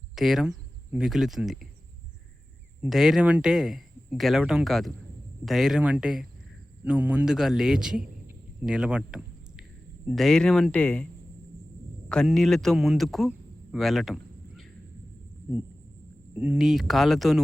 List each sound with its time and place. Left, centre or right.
0.2 s speech: centre
2.8 s speech: centre